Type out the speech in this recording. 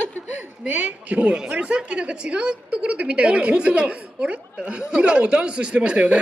ね。今日だから。あれ、さっきなんか違うところで見たような気がする。あれ、本当だ。あれ。フラをダンスしてましたよね。